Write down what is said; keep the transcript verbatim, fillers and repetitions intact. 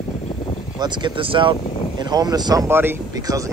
Let's get this out and home to somebody because